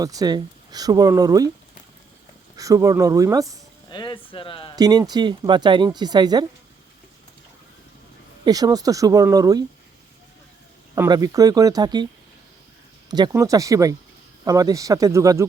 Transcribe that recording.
হচ্ছে সুবর্ণ রুই, সুবর্ণ রুই মাছ, 3 ইঞ্চি বা 4 ইঞ্চি সাইজের। এই সমস্ত সুবর্ণ রুই আমরা বিক্রয় করে থাকি। যে কোনো চাষি ভাই আমাদের সাথে যোগাযোগ।